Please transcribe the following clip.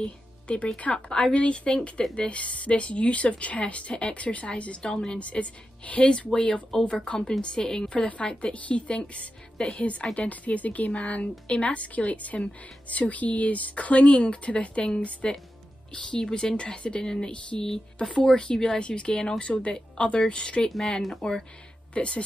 they break up. I really think that this use of chess to exercise his dominance is his way of overcompensating for the fact that he thinks that his identity as a gay man emasculates him, so he is clinging to the things that he was interested in and that he, before he realised he was gay, and also that other straight men or that